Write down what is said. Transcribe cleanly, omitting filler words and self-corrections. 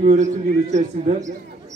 Öğretim yılı içerisinde.